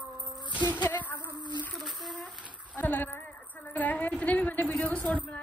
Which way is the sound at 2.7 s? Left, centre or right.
Left.